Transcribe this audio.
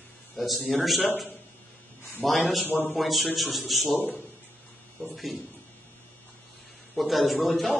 That's the intercept. Minus 1.6 is the slope of P. What that is really telling